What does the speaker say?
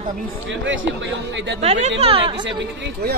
Kuya Pres, yan ba yung edad ng birthday mo? 1973? Kuya.